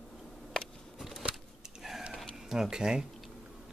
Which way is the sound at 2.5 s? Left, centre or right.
Centre.